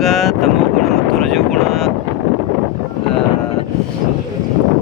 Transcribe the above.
ತಮೋಗುಣ ಮತ್ತು ರಜೋಗುಣ.